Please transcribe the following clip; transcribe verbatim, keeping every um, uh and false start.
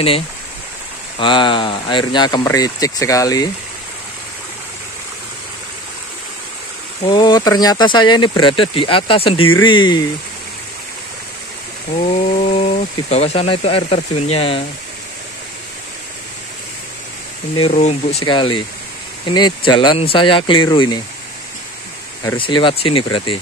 Ini. Wah, airnya kemericik sekali. Oh, ternyata saya ini berada di atas sendiri. Oh, di bawah sana itu air terjunnya. Ini rumbuk sekali. Ini jalan saya keliru ini. Harus lewat sini berarti.